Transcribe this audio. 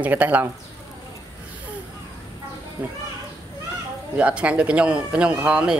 ចកតេះឡងនេះវាអត់ឆ្ងាញ់ដូចកញ្ញងក្រហមទេ។